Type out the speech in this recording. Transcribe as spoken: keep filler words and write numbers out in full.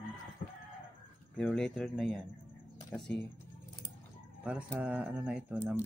Pero later na yan. Kasi para sa ano na ito, number.